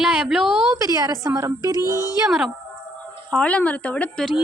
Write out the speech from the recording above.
எவ்வளோ பெரிய அரச மரம், பெரிய மரம், ஆலமரத்தை விட பெரிய.